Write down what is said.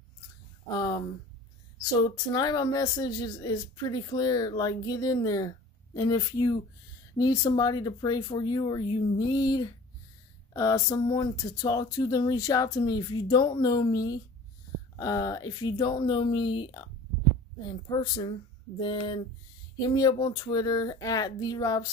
So tonight my message is pretty clear. Like, get in there. And if you need somebody to pray for you or you need someone to talk to, then reach out to me. If you don't know me, in person, then hit me up on Twitter at